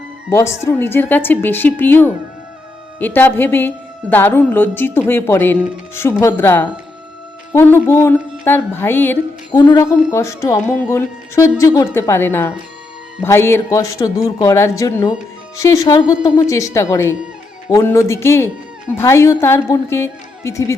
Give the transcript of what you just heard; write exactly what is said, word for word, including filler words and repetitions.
বস্ত্র নিজের কাছে বেশি প্রিয়? এটা ভেবে দারুণ লজ্জিত হয়ে পড়েন সুভদ্রা। কোনো বোন তার ভাইয়ের কোনো রকম কষ্ট অমঙ্গল সহ্য করতে পারে না। ভাইয়ের কষ্ট দূর করার জন্য সে সর্বোত্তম চেষ্টা করে। অন্যদিকে ভাইও তার বোনকে পৃথিবী।